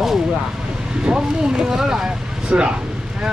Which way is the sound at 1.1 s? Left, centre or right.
Centre.